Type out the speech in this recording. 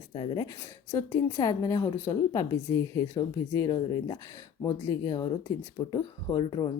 ಇದ್ದಾರೆ. ಸೊ ತಿನ್ಸಾದ್ಮೇಲೆ ಅವರು ಸ್ವಲ್ಪ ಬ್ಯುಸಿ ಇರೋದ್ರಿಂದ ಮೊದಲಿಗೆ ಅವರು ತಿನ್ನಿಸ್ಬಿಟ್ಟು ಹೊರಟರು.